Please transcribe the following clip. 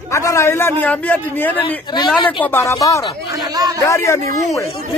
Hata Raila niambie ati niende nilale kwa barabara, gari aniue.